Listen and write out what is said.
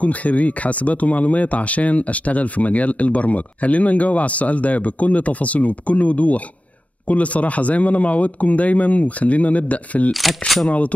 أكون خريج حاسبات ومعلومات عشان اشتغل في مجال البرمجة؟ خلينا نجاوب على السؤال ده بكل تفاصيله وبكل وضوح، بكل صراحة زي ما أنا معودكم دايما، وخلينا نبدأ في الاكشن على طول.